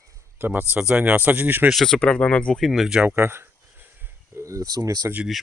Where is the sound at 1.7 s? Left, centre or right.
Centre.